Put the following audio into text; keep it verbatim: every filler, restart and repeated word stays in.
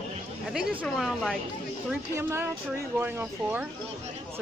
I think it's around like three P M now, three going on four. So.